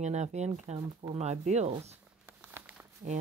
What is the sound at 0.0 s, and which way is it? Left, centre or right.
Speech, right.